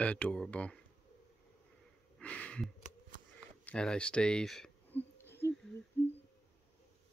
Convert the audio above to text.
Adorable. Hello, Steve.